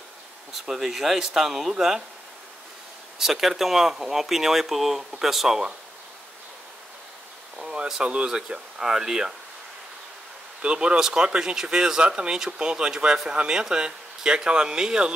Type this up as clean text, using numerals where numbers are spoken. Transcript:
Você pode ver, já está no lugar. Só quero ter uma opinião aí pro pessoal, ó. Ó essa luz aqui, ó. Ali, ó. Pelo boroscópio a gente vê exatamente o ponto onde vai a ferramenta, né? Que é aquela meia